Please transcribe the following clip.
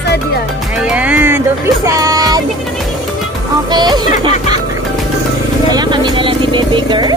Ayan, don't be sad. Okay. Ayan, kami na lang ni baby girl.